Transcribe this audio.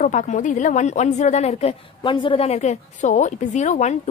Row பார்க்கும்போது இதில் 1 1 0 தானே இருக்குது, 1 0 தானே இருக்குது. ஸோ இப்போ 0 1 2.